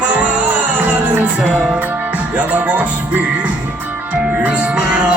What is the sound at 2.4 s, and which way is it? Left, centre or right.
Music, right.